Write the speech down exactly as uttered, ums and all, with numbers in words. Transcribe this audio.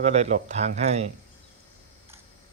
ก็เลยหลบทางให้